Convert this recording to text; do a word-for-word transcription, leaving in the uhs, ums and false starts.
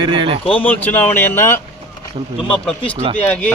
ಕೋಮುಲ್ ಚುನಾವಣೆಯನ್ನ ತುಂಬಾ ಪ್ರತಿಷ್ಠಿತೆಯಾಗಿ.